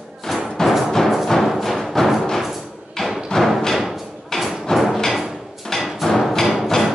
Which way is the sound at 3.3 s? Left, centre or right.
Centre.